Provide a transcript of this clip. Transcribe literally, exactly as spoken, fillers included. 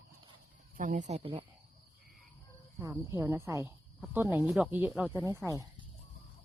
ฝั่งนี้ใส่ไปแล้ว สามแถวนะใส่ ถ้าต้นไหนมีดอกเยอะๆเราจะไม่ใส่